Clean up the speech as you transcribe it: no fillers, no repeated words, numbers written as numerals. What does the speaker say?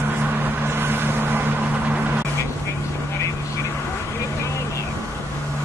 They spend some money, the city put a dome on it.